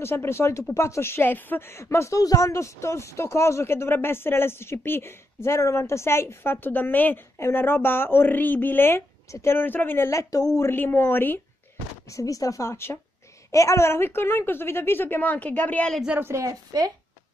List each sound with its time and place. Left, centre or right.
0.0 s a woman's voice: left
12.1 s a woman's voice: left; by 15.9 s centre
16.2 s a woman's voice: right